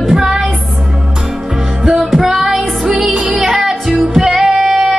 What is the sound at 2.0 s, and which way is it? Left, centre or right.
Music, centre.